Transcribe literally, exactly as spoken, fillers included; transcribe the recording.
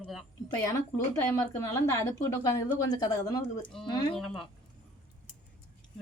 இப்போ ஏன்னா குளிர் டைமாக இருக்கிறனால இந்த அடுப்பு கிட்ட உட்காந்துக்கிறது கொஞ்சம் கத கதன்னு இருக்குது. ஆமாம்.